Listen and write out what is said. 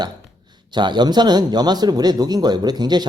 자, 염산은 염화수를 물에 녹인 거예요. 물에 굉장히 잘.